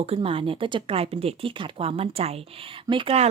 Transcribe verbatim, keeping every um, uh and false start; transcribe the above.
ขึ้นมาเนี่ยก็จะกลายเป็นเด็กที่ขาดความมั่นใจ ไม่กล้า